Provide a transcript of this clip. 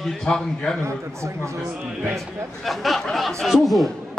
Gitarren gerne mögen, gucken am besten weg. So, so.